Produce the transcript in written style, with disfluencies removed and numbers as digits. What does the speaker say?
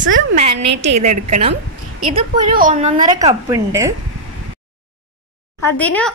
Marinate ചെയ്തെടുക്കണം. ഇതിപ്പോൾ ഒരു 1.5 കപ്പുണ്ട്. അതിന്.